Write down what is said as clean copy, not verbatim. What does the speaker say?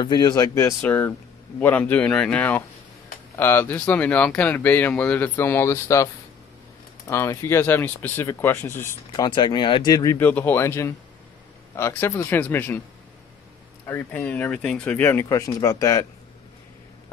Videos like this or what I'm doing right now, just let me know. I'm kind of debating whether to film all this stuff. If you guys have any specific questions, just contact me. I did rebuild the whole engine, except for the transmission. I repainted and everything, so if you have any questions about that.